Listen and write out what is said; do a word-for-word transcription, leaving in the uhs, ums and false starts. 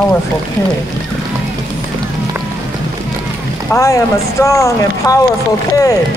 Powerful kid. I am a strong and powerful kid.